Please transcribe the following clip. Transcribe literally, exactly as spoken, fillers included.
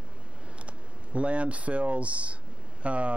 Landfills. Uh,